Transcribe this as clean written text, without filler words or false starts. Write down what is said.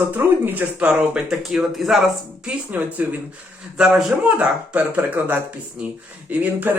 Сотрудничество робить такі от. І зараз пісню оцю він, зараз же мода перекладати пісні. І він.